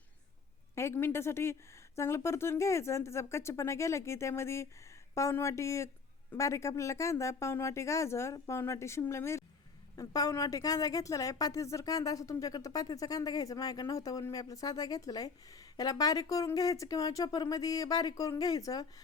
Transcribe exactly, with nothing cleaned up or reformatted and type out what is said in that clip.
एक मिनटासाठी चांगलं परतून घ्यायचं आणि त्याचा कच्चेपणा गेला की त्यामध्ये पाऊण वाटी बारीक कापलेला कांदा, पाऊण वाटी गाजर, पाऊण वाटी शिमला मिरची, पाऊण वाटी कांदा घेतलेला आहे. पातीचा जर कांदा असं तुमच्याकडे तर पातीचा कांदा घ्यायचा, माझ्याकडे नव्हता म्हणून मी आपला साधा घेतलेला आहे. याला बारीक करून घ्यायचं किंवा चॉपरमध्ये बारीक करून घ्यायचं.